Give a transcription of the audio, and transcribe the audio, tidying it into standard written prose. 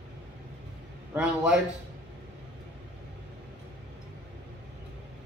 Around the legs.